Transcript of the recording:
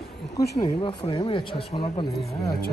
کچھ نہیں، بس فریم ہی اچھا سوہنا بنیا ہے، اچھا۔